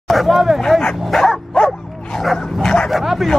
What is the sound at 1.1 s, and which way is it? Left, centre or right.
Dog, centre.